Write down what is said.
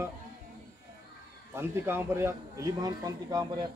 පන්ති කාමරයක්, එලිමහන් පන්ති කාමරයක්.